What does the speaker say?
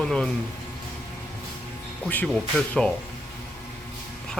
는 95페소.